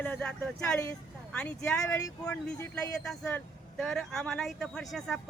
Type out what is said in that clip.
जातं 40. आणि ज्यावेळी कोण व्हिजिटला येत असेल तर आम्हाला इथं फरशा साफ.